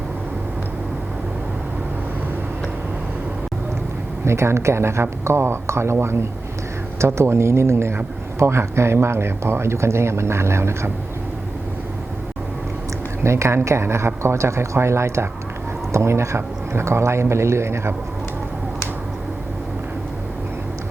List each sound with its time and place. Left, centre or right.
4.3 s speech: right
13.2 s speech: right